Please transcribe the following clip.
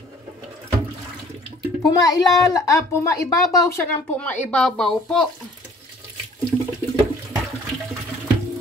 Pumaibabaw siya ng pumaibabaw po.